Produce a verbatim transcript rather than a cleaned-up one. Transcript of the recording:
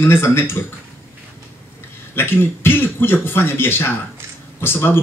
Kutengeneza network, lakini pili kuja kufanya biashara kwa sababu.